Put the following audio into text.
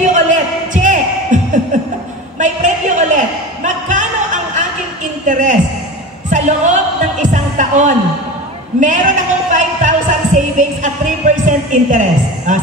Ulit. Che! May preview ulit. Magkano ang aking interest sa loob ng isang taon? Meron akong 5,000 savings at 3% interest.